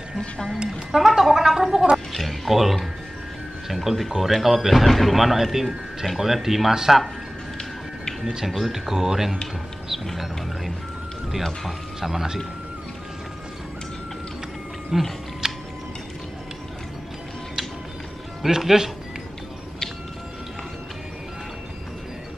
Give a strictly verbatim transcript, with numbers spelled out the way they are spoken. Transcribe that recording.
Sama toko kena kerupuk. Jengkol. Jengkol digoreng, kalau biasanya di rumah no Eti jengkolnya dimasak. Ini jengkolnya digoreng tuh. Bismillahirrahmanirrahim. Jadi apa? Sama nasi. Hmm. Pedes, pedes.